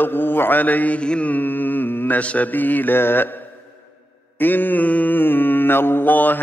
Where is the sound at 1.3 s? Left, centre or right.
Left.